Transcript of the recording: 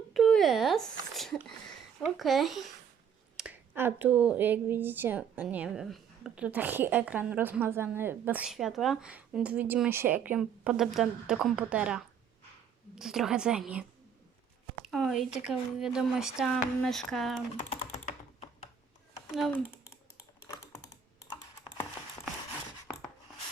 Tu jest. Okej. A tu, jak widzicie, no nie wiem, bo tu taki ekran rozmazany bez światła, więc widzimy się, jak ją podepnę do komputera. To trochę zajmie. O, i taka wiadomość, ta myszka. No.